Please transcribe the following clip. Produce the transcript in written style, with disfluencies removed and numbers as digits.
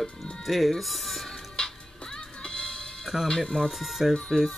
This Comet Multisurface.